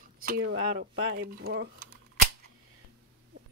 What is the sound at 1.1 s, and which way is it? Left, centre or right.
Speech, right.